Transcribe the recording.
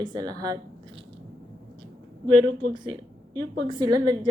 Sa lahat. Pero pag sila nandiyan.